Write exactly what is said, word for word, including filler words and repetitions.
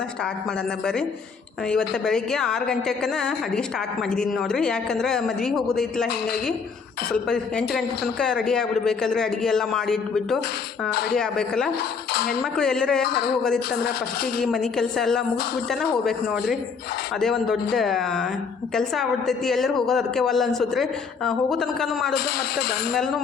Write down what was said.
Start ಮಾಡೋಣ ಬರ್ರಿ. ಇವತ್ತು ಬೆಳಿಗ್ಗೆ ಆರು ಗಂಟೆಕನ ಅಡುಗೆ ಸ್ಟಾರ್ಟ್ ಮಾಡಿದ್ದೀನಿ ನೋಡಿರಿ. ಯಾಕಂದ್ರೆ ಮದ್ವೆಗೆ ಹೋಗೋದೈತಲ್ಲ, ಹೀಗಾಗಿ ಸ್ವಲ್ಪ ಎಂಟು ಗಂಟೆ ತನಕ ರೆಡಿ ಆಗಿಬಿಡ್ಬೇಕಲ್ರಿ. ಅಡುಗೆ ಎಲ್ಲ ಮಾಡಿ ಇಟ್ಬಿಟ್ಟು ರೆಡಿ ಆಗಬೇಕಲ್ಲ. ಹೆಣ್ಮಕ್ಳು ಎಲ್ಲರೇ ಹೊರಗೆ ಹೋಗೋದಿತ್ತಂದ್ರೆ ಫಸ್ಟಿಗೆ ಮನೆ ಕೆಲಸ ಎಲ್ಲ ಮುಗಿಸ್ಬಿಟ್ಟನ ಹೋಗ್ಬೇಕು ನೋಡಿರಿ. ಅದೇ ಒಂದು ದೊಡ್ಡ ಕೆಲಸ ಆಗ್ಬಿಡ್ತೈತಿ. ಎಲ್ಲರೂ ಹೋಗೋದು ಅದಕ್ಕೆ ಒಲ್ಲೆ ಅನ್ಸುತ್ತೆ ರೀ. ಹೋಗೋ ತನಕನೂ ಮಾಡೋದು ಮತ್ತು ಬಂದ್ಮೇಲೂ.